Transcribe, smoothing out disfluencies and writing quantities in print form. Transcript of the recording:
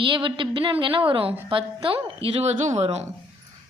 ஏ வெட்டு பின்னு நமக்கு என்ன வரும்? 10உம் 20உம் வரும்.